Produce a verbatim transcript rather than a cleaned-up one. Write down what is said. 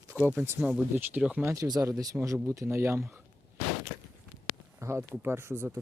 В копанці, мабуть, до чотирьох метрів зараз десь може бути на ямах. Гатку першу затопив.